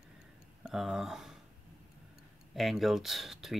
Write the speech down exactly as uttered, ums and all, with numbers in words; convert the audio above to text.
uh, angled